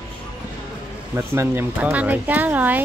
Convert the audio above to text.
Batman em có rồi. Batman Có rồi.